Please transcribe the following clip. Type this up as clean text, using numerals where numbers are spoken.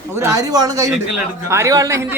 ഒരു അരിവാളും കൈയുണ്ട്. അരിവാളിനെ ഹിന്ദി.